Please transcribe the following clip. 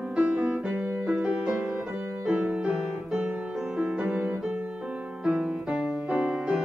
(no speech)